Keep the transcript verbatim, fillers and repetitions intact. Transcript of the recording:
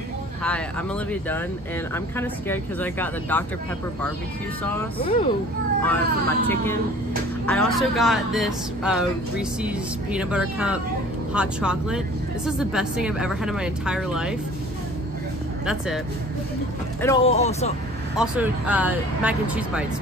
Hi, I'm Olivia Dunn, and I'm kind of scared because I got the Doctor Pepper barbecue sauce Ooh. Uh, for my chicken. I also got this uh, Reese's peanut butter cup hot chocolate. This is the best thing I've ever had in my entire life. That's it. And also, also uh, mac and cheese bites.